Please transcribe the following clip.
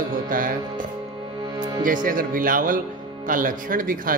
होता है। जैसे अगर बिलावल का लक्षण दिखा।